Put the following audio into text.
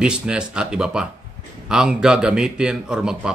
Business at iba pa ang gagamitin or.